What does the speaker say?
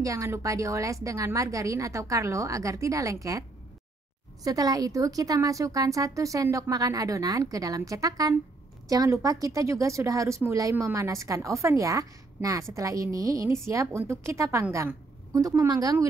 Jangan lupa dioles dengan margarin atau karlo agar tidak lengket. Setelah itu kita masukkan 1 sendok makan adonan ke dalam cetakan. Jangan lupa kita juga sudah harus mulai memanaskan oven ya. Nah, setelah ini siap untuk kita panggang. Untuk memanggang